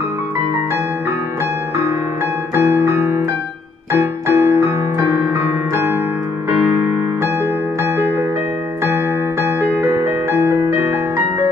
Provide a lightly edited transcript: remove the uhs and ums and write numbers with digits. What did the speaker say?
(no speech)